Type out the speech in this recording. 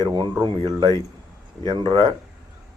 ஒன்றும் இல்லை என்ற.